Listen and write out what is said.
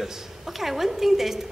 Yes. Okay, one thing that